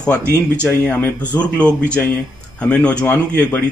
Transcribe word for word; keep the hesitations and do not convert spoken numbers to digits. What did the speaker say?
ख़वातीन भी चाहिए, हमें बुज़ुर्ग लोग भी चाहिए, हमें नौजवानों की एक बड़ी।